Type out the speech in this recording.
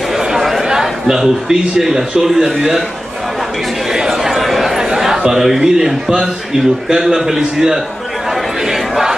La justicia y la solidaridad para vivir en paz y buscar la felicidad.